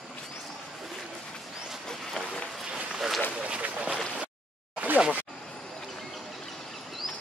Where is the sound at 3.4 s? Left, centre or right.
Right.